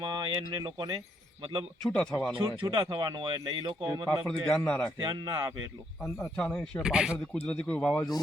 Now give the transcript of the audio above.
એમને લોકોને મતલબ છૂટા થવાનું હોય છે. છૂટા થવાનું હોય એટલે એ લોકો મતલબ એ પાછળથી કે ધ્યાન ના રાખે. ધ્યાન ના આપે એટલું. અને અચાનક સિવાય પાછળથી કુદરતી કોઈ વાવાઝોડું.